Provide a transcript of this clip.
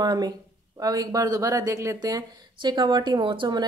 में। अब एक बार दोबारा देख लेते हैं। शेखावाटी महोत्सव मनाया।